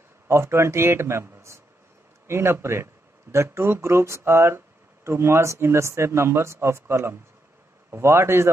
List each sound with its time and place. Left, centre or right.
0.3 s speech: right